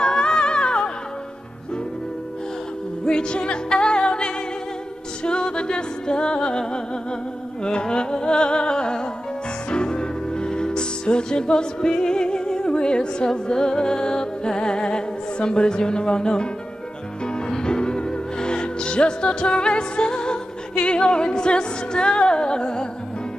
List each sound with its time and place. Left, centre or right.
0.0 s music: left
3.1 s music: left
7.6 s music: left
17.5 s music: left